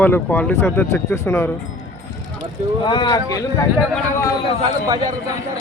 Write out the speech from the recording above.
వాళ్ళు క్వాలిటీస్ అయితే చెక్ చేస్తున్నారు.